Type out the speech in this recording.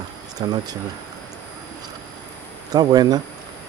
Esta noche, güey. Está buena.